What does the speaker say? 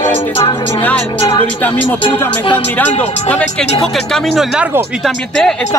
Final, y ahorita mismo tú ya me estás mirando. Sabes que dijo que el camino es largo y también te estás.